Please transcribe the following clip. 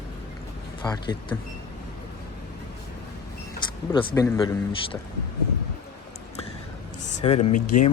Fark ettim. Burası benim bölümüm işte. Severim bir.